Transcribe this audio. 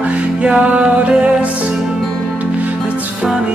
You're deceived. It's funny.